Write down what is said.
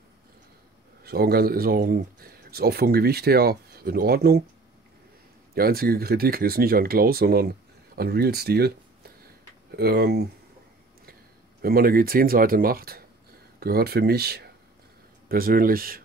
Ist auch vom Gewicht her in Ordnung. Die einzige Kritik ist nicht an Klaus, sondern an Real Steel. Wenn man eine G10-Seite macht, gehört für mich persönlich